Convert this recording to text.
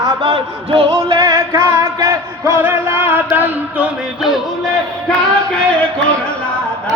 আবার জুলেখাকে করলা দান, তুমি জুলেখাকে করলা।